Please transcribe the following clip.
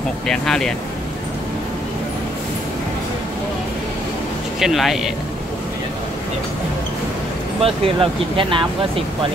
6 เหรียญ5 เหรียญ Chicken rice เมื่อคืนเรากินแค่น้ำก็10กว่า